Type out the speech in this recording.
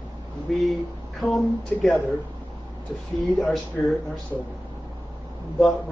We come together to feed our spirit and our soul, but